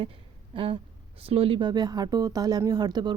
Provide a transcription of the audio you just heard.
স্লোলিভাবে হাঁটো, তাহলে আমিও হাঁটতে পারবো।